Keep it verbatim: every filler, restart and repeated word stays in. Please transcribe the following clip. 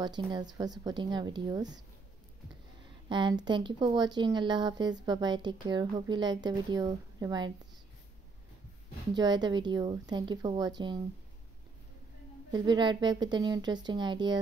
Watching us, for supporting our videos. And thank you for watching. Allah Hafiz. Bye bye. Take care. Hope you like the video. Remind, enjoy the video. Thank you for watching. We'll be right back with a new interesting idea.